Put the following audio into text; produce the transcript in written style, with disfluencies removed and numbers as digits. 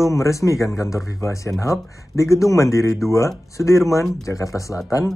Meresmikan kantor Viva Asian Hub di Gedung Mandiri 2, Sudirman, Jakarta Selatan.